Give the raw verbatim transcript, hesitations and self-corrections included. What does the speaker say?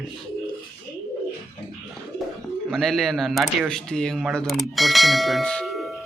ಮನೇಲಿ ನಾನು ನಾಟಿ ಔಷಧಿ ಹೆಂಗೆ ಮಾಡೋದು ಅಂತ ತೋರಿಸ್ತೀನಿ ಫ್ರೆಂಡ್ಸ್.